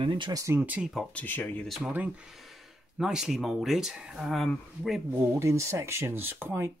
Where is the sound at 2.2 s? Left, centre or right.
Centre.